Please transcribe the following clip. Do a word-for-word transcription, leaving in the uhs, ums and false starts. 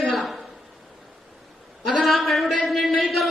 झाला. अगर आप एडवर्टाइजमेंट नहीं करो.